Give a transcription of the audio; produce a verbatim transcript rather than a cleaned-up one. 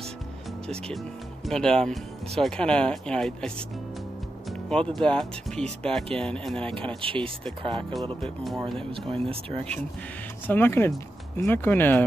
Just kidding. But um, so I kind of, you know, I, I welded that piece back in, and then I kind of chased the crack a little bit more that was going this direction. So I'm not gonna, I'm not gonna.